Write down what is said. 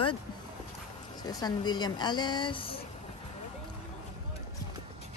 Susan William Ellis.